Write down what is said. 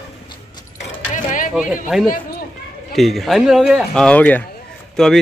Okay final, ठीक है, final हो गया। हाँ हो गया। तो अभी।